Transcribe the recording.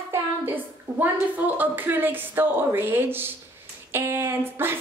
I found this wonderful acrylic storage, and my